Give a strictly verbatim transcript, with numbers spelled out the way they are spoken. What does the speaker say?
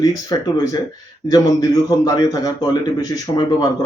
Risk factor রয়েছে, যেমন দীর্ঘক্ষণ দাঁড়িয়ে থাকা, টয়লেটে বেশি সময় ব্যবহার করা।